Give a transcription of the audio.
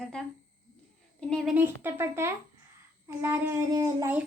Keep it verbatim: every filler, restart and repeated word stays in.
കേട്ടോ. പിന്നെ ഇവനെ ഇഷ്ടപ്പെട്ട എല്ലാവരും ഒരു ലൈക്ക്.